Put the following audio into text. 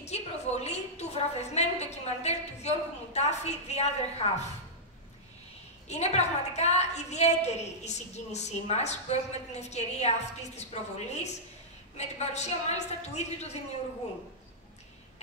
Προβολή του βραβευμένου ντοκιμαντέρ του Γιώργου Μουτάφη, The Other Half. Είναι πραγματικά ιδιαίτερη η συγκίνησή μας που έχουμε την ευκαιρία αυτής της προβολής, με την παρουσία μάλιστα του ίδιου του δημιουργού.